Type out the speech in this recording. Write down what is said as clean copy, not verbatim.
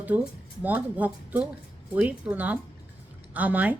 মদ ভক্ত হয়ে প্রণাম আমায়।